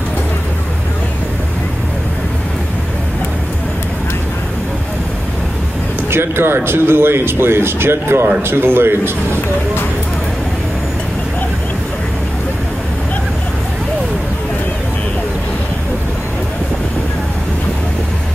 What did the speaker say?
Jet car to the lanes, please. Jet car to the lanes.